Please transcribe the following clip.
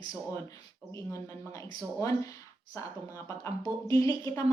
Igsuon. Ug ingon man, mga igsuon, sa atong mga pag-ampo, dili kita.